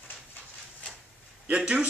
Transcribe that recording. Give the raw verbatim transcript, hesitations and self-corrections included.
You do.